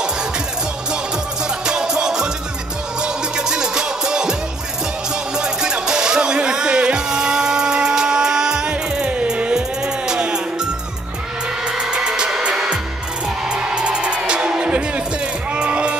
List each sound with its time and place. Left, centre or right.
1.7 s music: centre
13.5 s music: centre